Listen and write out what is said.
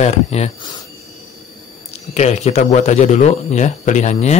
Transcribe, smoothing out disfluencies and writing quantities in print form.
Ya. Oke, kita buat aja dulu ya pilihannya.